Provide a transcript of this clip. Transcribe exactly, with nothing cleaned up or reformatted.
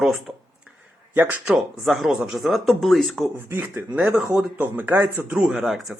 Просто. Якщо загроза вже занадто близько, вбігти не виходить, то вмикається друга реакція.